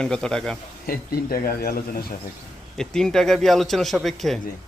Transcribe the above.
কত টাকা? এই 3টা গাভি আলোচনা সাপেক্ষে। এই 3টা গাভি আলোচনা সাপেক্ষে? জি।